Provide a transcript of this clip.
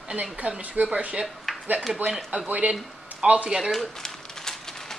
And then come to screw up our ship that could have been avoided altogether.